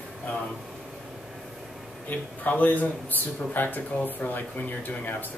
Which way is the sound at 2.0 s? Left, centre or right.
Left.